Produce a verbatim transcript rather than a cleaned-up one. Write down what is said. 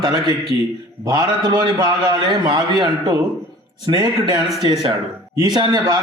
తలకెక్కి భారత్లోని భాగాలే మావి అంటూ స్నేక్ డ్యాన్స్ చేశాడు. ఈశాన్య భారత.